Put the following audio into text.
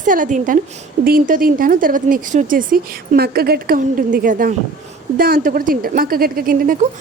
అలా తింటాను, దీంతో తింటాను. తర్వాత నెక్స్ట్ వచ్చేసి మక్క గట్క ఉంటుంది కదా, దాంతో కూడా తింటాను. మక్క గట్క తింటే నాకు.